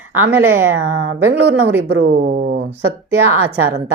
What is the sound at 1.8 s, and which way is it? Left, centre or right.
Speech, right.